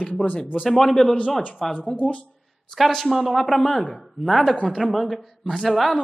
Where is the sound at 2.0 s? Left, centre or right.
Left.